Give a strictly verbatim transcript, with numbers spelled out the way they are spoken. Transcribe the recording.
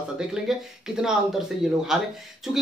सा देख लेंगे कितना अंतर से ये लोग हारे। चूंकि।